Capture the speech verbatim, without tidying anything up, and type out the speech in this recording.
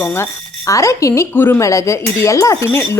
அரை கிண்ணி குருமிளகு, இது எல்லாத்தையுமே.